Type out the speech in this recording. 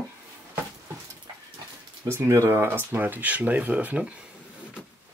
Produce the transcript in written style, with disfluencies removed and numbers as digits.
Müssen wir da erstmal die Schleife öffnen.